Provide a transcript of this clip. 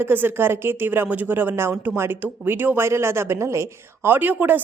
ಸರ್ಕಾರಕ್ಕೆ ತೀವ್ರ ಮುಜುಗರವನ್ನ ಉಂಟು ಮಾಡಿತ್ತು. ವಿಡಿಯೋ ವೈರಲ್ ಆದ ಬೆನ್ನಲ್ಲೇ ಆಡಿಯೋ ಕೂಡ.